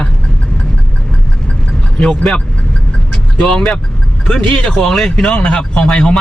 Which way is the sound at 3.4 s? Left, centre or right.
Centre.